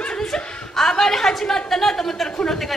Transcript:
するでしょ。暴れ始まったなと思ったらこの手が。